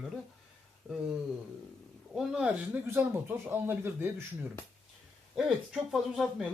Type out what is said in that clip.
Onun haricinde güzel motor alınabilir diye düşünüyorum. Evet, çok fazla uzatmayalım.